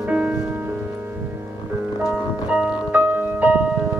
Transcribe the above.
(no speech)